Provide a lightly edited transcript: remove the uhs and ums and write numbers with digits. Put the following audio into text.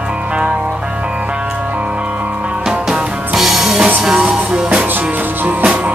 Time has been for changing.